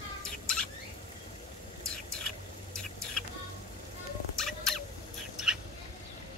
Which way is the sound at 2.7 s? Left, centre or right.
Centre.